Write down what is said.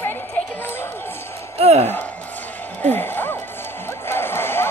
Ugh.